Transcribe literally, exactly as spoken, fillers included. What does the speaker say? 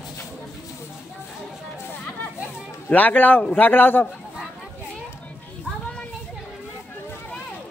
ला के लाओ, उठा के लाओ सब।